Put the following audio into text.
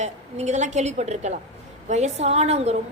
நீங்க இதெல்லாம் கேள்விப்பட்டிருக்கலாம். வயசானவங்க ரொம்ப.